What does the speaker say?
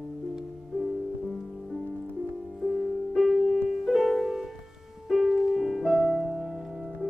(no speech)